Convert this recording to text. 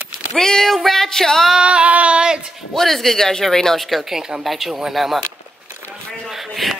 Real ratchet. What is good, guys? You already know it's your girl can't come back to when I'm up.